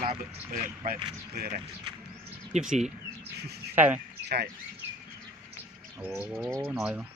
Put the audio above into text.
ลาเบอร์อะไร 24ใช่ไหม ใช่ โอ้น้อยเนาะ